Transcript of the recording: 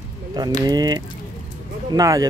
ตอนนี้ น่าจะ